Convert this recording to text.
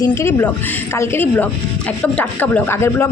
দিনকেরই blog, কালকেরই blog, একদম টাটকা blog. আগের ব্লগ।